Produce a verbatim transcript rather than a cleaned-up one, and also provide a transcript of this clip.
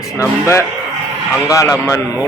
நம்ம அங்காளம்மன்.